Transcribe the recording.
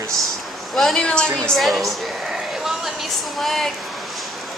Won't even let me Extremely slow. register. It won't let me select.